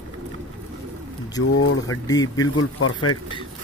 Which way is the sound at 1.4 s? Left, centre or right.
Left.